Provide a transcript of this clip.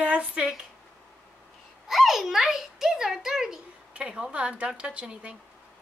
Fantastic. Hey, these are dirty. Okay, hold on. Don't touch anything.